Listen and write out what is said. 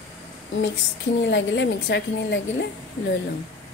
মিক্সাৰখিনি লাগিলে লৈ ল'ম।